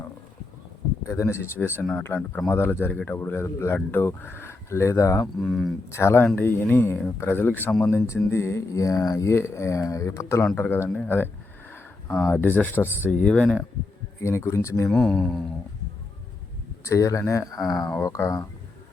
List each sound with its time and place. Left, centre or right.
1.0 s speech: left
1.8 s speech: centre; by 2.7 s left
2.9 s speech: centre
3.2 s speech: left
5.4 s speech: centre
5.9 s speech: left
7.9 s speech: left
13.2 s speech: centre
14.2 s speech: left
14.8 s speech: centre
16.8 s speech: left
18.0 s speech: left